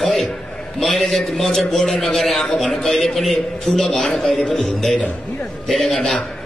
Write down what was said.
है, म चाहिँ बोर्डरमा गएर आएको भनेर कहिले पनि ठुलो भएर कहिले पनि हिँड्दैन। त्यसले गर्दा।